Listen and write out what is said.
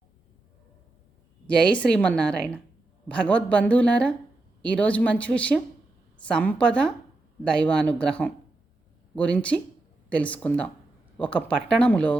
జై శ్రీమన్నారాయణ. భగవద్బంధువులారా, ఈరోజు మంచి విషయం సంపద దైవానుగ్రహం గురించి తెలుసుకుందాం. ఒక పట్టణములో.